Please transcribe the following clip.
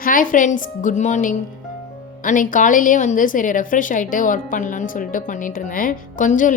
Hi friends, good morning. அன்றைக்கி காலையிலேயே வந்து சரி ரெஃப்ரெஷ் ஆகிட்டு ஒர்க் பண்ணலான்னு சொல்லிட்டு பண்ணிகிட்டு இருந்தேன். கொஞ்சம்.